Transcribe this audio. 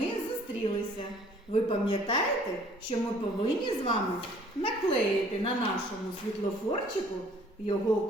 Ми зустрілися. Ви пам'ятаєте, що ми повинні з вами наклеїти на нашому світлофорчику його